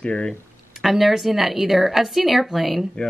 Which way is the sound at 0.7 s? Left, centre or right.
Centre.